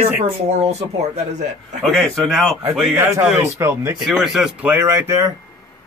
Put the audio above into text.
Here for moral support. That is it. Okay, so now what you gotta do? They spelled Nick. See where it says play right there?